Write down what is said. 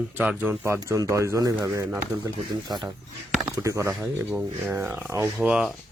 4 জন, 5 জন, 10 জন এভাবে নারকেল তেল প্রতিদিন কাটাকুটি করা হয় এবং আবহাওয়া।